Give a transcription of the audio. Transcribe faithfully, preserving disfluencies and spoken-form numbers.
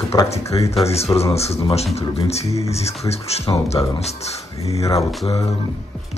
Практика и тази, свързана с домашните любимци, изисква изключителна отдаденост и работа.